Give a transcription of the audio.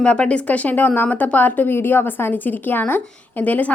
Paper ഡിസ്കഷന്റെ ഒന്നാമത്തെ part video അവസാനിച്ചിരിക്കുകയാണ്. എന്തെങ്കിലും